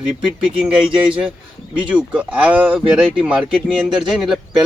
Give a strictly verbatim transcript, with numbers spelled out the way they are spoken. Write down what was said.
Repeat picking આવી જાય છે. બીજું કે આ વેરાયટી માર્કેટની અંદર જાય ને એટલે.